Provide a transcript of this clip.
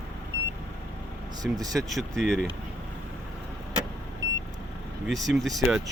74, 80.